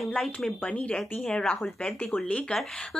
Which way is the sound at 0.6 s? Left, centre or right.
Left.